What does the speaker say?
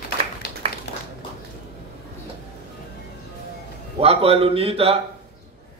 Wako aloniita.